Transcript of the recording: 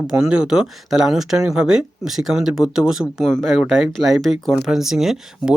বন্ধ হতো, তাহলে আনুষ্ঠানিকভাবে শিক্ষামন্ত্রী ব্রাত্য বসু ডাইরেক্ট লাইভে কনফারেন্সিংয়ে।